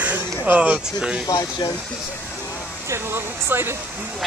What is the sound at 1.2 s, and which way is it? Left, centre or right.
Speech, left.